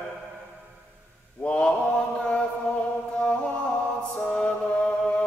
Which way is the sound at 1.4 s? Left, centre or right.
Left.